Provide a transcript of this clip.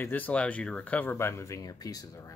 This allows you to recover by moving your pieces around.